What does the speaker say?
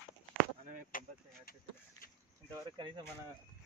మనమే పంపస్తే ఇంతవరకు కనీసం మన.